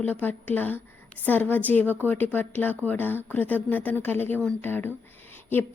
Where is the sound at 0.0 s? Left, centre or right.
Left.